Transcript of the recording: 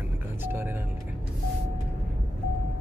காமிச்சிட்டு வரேன் இல்லை.